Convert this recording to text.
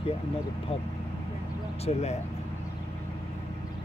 Yet another pub to let.